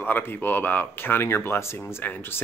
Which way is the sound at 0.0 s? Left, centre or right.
Left.